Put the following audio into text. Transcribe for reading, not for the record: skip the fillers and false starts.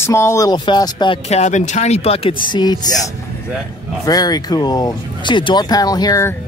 Small little fastback cabin, tiny bucket seats. Yeah, is that? Very cool. See the door panel here?